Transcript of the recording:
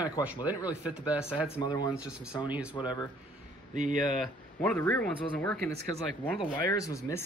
Kind of questionable. They didn't really fit the best. I had some other ones, just some Sony's, whatever. The one of the rear ones wasn't working. It's because like one of the wires was missing.